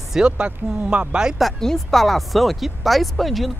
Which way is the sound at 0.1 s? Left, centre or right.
Centre.